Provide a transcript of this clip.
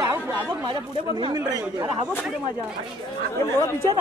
हा बघ माझ्या पुढे बघ ना. अरे हा बघ पुढे माझ्या. हे थोडा पीछे.